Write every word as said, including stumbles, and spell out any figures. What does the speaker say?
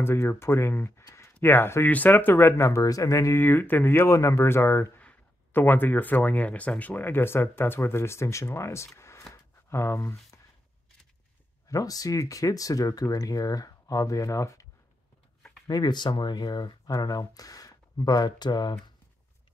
That you're putting. Yeah, so you set up the red numbers, and then you then the yellow numbers are the ones that you're filling in, essentially. I guess that, that's where the distinction lies. Um, I don't see Kid Sudoku in here, oddly enough. Maybe it's somewhere in here. I don't know. But uh,